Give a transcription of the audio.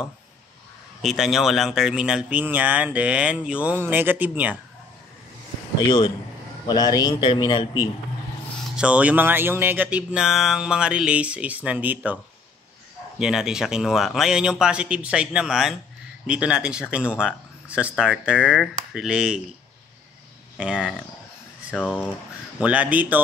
Kita nyo, walang terminal pin yan. Then, yung negative niya. Ayun. Wala ring terminal pin. So, yung negative ng mga relays is nandito. Diyan natin siya kinuha. Ngayon, yung positive side naman, dito natin siya kinuha sa starter relay. Ayan. So, mula dito,